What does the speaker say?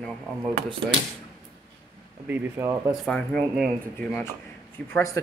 Unload this thing. A BB fell out. That's fine. We don't need to do much. If you press the